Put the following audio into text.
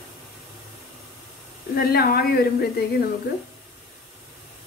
ഇതെല്ലാം ആവി വരുമ്പോഴത്തേക്ക് നമുക്ക്